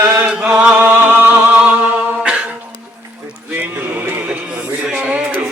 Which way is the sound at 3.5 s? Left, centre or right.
Right.